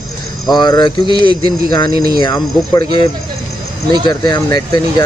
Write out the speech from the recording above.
और क्योंकि ये एक दिन की कहानी नहीं है, हम बुक पढ़ के नहीं करते, हम नेट पे नहीं जाते।